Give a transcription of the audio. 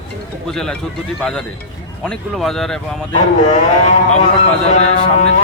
উপজেলায় 14টি বাজারে অনেকগুলো বাজার এবং আমাদের বাবুরহাট বাজারের সামনে।